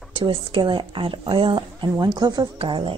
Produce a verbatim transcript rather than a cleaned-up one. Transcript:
To a skillet, add oil and one clove of garlic.